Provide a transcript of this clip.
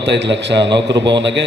25 ಲಕ್ಷ ನೌಕರ ಭವನಗೆ.